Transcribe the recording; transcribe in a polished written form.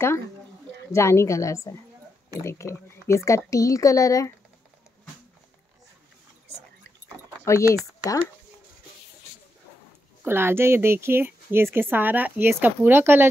रानी colour है। ये देखिए, ये इसका टील कलर है और ये इसका कोलाज है। ये देखिए, ये इसके सारा, ये इसका पूरा कलर।